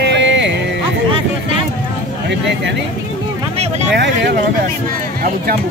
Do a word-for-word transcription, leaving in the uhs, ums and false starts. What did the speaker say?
هاي بلاد يعني؟ هاي يلا ما بأس. أبو جامبو.